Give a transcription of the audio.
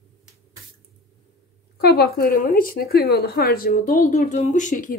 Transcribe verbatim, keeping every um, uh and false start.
Kabaklarımın içine kıymalı harcımı doldurdum. Bu şekilde.